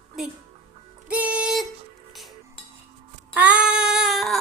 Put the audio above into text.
Dik. Dik. Aa.